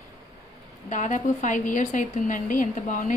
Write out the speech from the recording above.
దాదాపు 5 ఇయర్స్ అవుతుందండి. ఎంత బాగున్నాయి.